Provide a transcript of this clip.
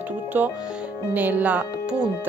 Tutto nella punta.